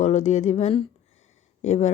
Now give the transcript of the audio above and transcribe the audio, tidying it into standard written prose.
Follow দিয়ে দিবেন। এবার।